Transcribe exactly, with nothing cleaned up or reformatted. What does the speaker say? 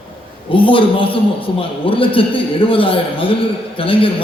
ஒவ்வொரு மாசமும் சுமார் ஒரு லட்சத்து எழுபதாயிரம் மகளிர் கலைஞர்.